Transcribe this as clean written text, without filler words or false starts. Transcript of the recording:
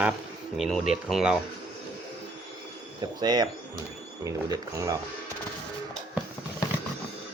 บ เมนูเด็ดของเรา แซ่บๆเมนูเด็ดของเรา